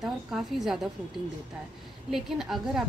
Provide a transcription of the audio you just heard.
और काफ़ी ज़्यादा फ्रूटिंग देता है। लेकिन अगर आप